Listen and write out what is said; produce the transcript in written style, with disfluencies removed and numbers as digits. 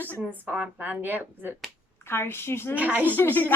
Falan filan diye bize Karşısınız.